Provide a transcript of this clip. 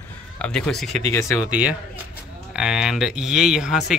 अब देखो इसकी खेती कैसे होती है। एंड ये यहाँ से।